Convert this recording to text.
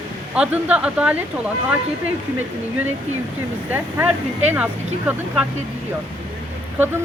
Adında adalet olan AKP hükümetinin yönettiği ülkemizde her gün en az iki kadın katlediliyor. Kadın.